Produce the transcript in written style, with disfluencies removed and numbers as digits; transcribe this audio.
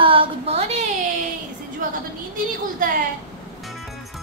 Good morning. सिंजुआ का तो नींद ही नहीं खुलता है।